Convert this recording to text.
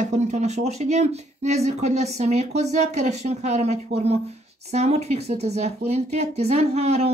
Forint van a sorsjegyem. Nézzük, hogy lesz-e még hozzá. Keressünk három egyforma számot, fix 5000 forintért. 13,